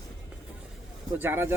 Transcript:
তো যারা।